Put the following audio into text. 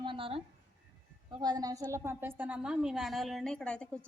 అన్నారు. ఒక 10 నిమిషాల్లో పంపిస్తానమ్మా, మీ మేనల్లుడిని ఇక్కడైతే కూర్చో.